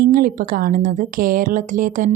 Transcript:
നിങ്ങളിപ്പോൾ കാണുന്നത് കേരളത്തിലെ തന്നെ.